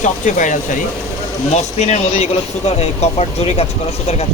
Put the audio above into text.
সবচেয়ে ভাইরাল শাড়ি মসলিনের মধ্যে, যেগুলো সুতার কপার জরি কাজ করা, সুতার কাজ।